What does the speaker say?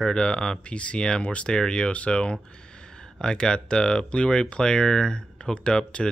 Curta PCM or stereo. So I got the Blu-ray player hooked up to the